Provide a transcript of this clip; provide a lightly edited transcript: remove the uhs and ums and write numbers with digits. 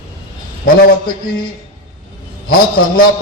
मला वाटतं की हा चांगला.